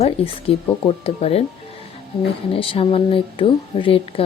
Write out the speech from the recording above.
স্কিপও করতে পারেন। আমি এখানে সামান্য একটু রেড।